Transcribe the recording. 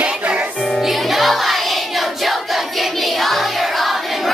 You know I ain't no joker, give me all your almond.